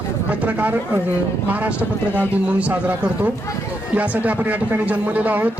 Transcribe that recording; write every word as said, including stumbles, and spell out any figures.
पत्रकार अ, महाराष्ट्र पत्रकार दिन म्हणून साजरा करतो. यासाठी आपण या ठिकाणी जन्मलेलो आहोत.